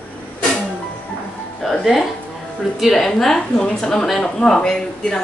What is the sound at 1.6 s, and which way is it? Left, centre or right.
A woman's voice, centre.